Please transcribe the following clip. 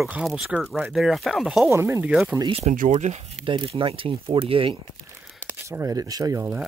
Hobble skirt right there. I found a hole in a minute ago from Eastman, Georgia, dated 1948. Sorry I didn't show you all that.